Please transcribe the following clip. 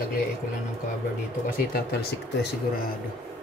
Lagay ko lang ng cover dito kasi tatalsik to sigurado.